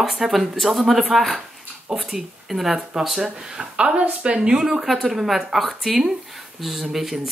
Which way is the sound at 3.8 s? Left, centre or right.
Right.